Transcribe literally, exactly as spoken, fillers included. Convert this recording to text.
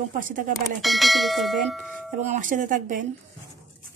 পাশে থাকা বেল আইকনটি ক্লিক করবেন এবং আমার সাথে থাকবেন।